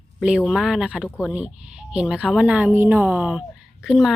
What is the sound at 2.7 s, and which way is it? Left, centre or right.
Speech, right.